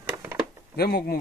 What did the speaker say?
De muk.